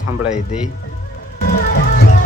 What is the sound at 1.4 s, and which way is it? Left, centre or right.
Music, left.